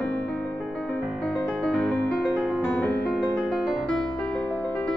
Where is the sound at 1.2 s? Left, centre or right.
Centre.